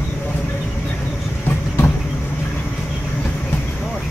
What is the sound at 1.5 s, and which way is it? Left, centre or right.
Vehicle, left.